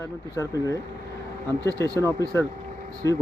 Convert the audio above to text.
तुषार पिंगळे, आमचे station officer Shri.